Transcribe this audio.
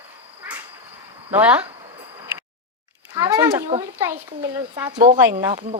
너야? 손잡고. 요구르트 아이스크림이랑 싸. 뭐가 있나 한번.